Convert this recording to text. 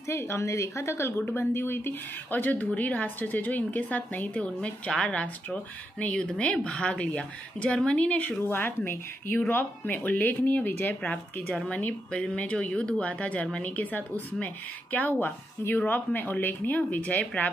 थे, हमने देखा था कल गुटबंदी हुई थी, और जो धुरी राष्ट्र थे जो इनके साथ नहीं थे उनमें 4 राष्ट्रों ने युद्ध में भाग लिया। जर्मनी ने शुरुआत में यूरोप में उल्लेखनीय विजय प्राप्त की। जर्मनी में जो युद्ध हुआ था जर्मनी के साथ, उसमें क्या हुआ, यूरोप में उल्लेखनीय विजय प्राप्त।